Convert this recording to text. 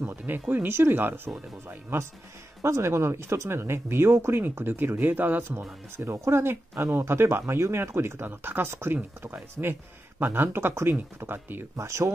毛ってね、こういう2種類があるそうでございます。まずね、この一つ目のね、美容クリニックで受けるレーザー脱毛なんですけど、これはね、例えば、有名なところでいくと、高須クリニックとかですね、なんとかクリニックとかっていう、湘